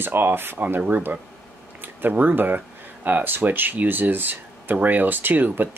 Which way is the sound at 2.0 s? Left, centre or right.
Right.